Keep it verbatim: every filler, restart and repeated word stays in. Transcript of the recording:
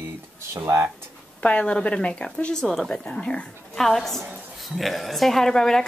Shellacked. By a little bit of makeup. There's just a little bit down here. Alex. Yes. Say hi to Broadway dot com.